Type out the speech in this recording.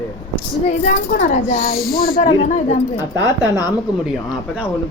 இது அமுக்கணும் ராஜா. மூணு பேர் வந்தானா இது அமுக்கு. தாத்தா நான் அமுக்க முடியும். அப்பதான் ஒன்று.